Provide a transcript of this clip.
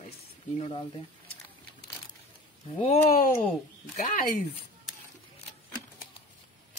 इनो डालते हैं। वो गाइस।